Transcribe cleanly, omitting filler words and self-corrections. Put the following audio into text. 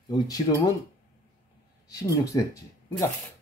여기 지름은 16cm. 그러니까.